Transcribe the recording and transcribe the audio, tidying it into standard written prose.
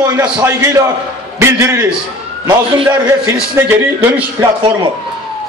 Kamuoyuna saygıyla bildiririz. Mazlumder ve Filistin'e Geri Dönüş Platformu.